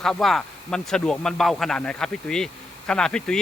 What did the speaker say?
ครับว่ามันสะดวกมันเบาขนาดไหนครับพี่ตุ๋ยขนาดพี่ตุ๋ย